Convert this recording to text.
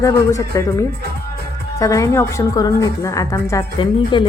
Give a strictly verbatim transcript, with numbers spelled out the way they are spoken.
बघू शकता तुम्ही, सगळ्यांनी ऑप्शन करून घेतलं. आता आमच्या आत्यांनी केले.